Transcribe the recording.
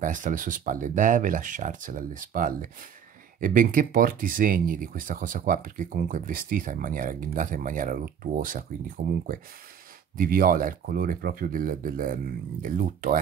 Pesta alle sue spalle, deve lasciarsela alle spalle. E benché porti segni di questa cosa qua, perché comunque è vestita in maniera, ghindata in maniera luttuosa, quindi comunque di viola, il colore proprio del lutto.